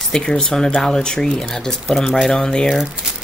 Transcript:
Stickers from the Dollar Tree, and I just put them right on there.